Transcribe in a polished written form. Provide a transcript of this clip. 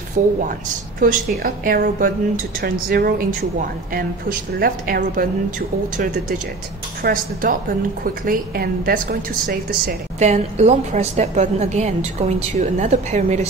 4 ones. Push the up arrow button to turn 0 into 1 and push the left arrow button to alter the digit. Press the dot button quickly and that's going to save the setting. Then long press that button again to go into another parameter.